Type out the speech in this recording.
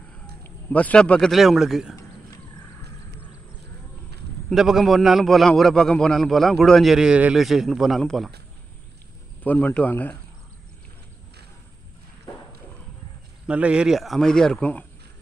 Bus stop பக்கத்துலேயே உங்களுக்கு. இந்த பக்கம் போனாலும் போகலாம், ஊரை பக்கம் போனாலும் போகலாம், கூடுவாஞ்சேரி ரயில்வே ஸ்டேஷன் போனாலும் போகலாம். ஃபோன் பண்ணிட்டு வாங்க. நல்ல ஏரியா, அமைதியாக இருக்கும்.